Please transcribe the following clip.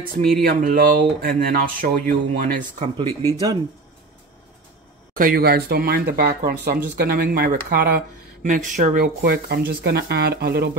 It's medium low, and then I'll show you when it's completely done. Okay, you guys, don't mind the background. So I'm just gonna make my ricotta mixture real quick. I'm just gonna add a little bit.